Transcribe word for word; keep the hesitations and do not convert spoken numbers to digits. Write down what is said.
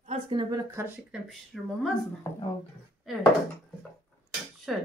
Az yine böyle karışıkla pişiririm, olmaz mı? Oldu. Evet. Şöyle.